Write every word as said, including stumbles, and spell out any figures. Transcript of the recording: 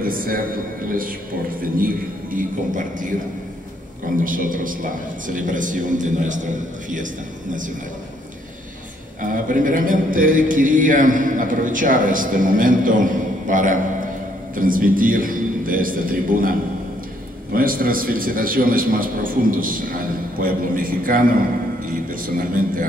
Agradecerles por venir y compartir con nosotros la celebración de nuestra fiesta nacional. Uh, primeramente quería aprovechar este momento para transmitir de esta tribuna nuestras felicitaciones más profundas al pueblo mexicano y personalmente.